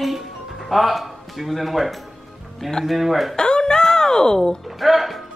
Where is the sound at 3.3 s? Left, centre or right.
Left.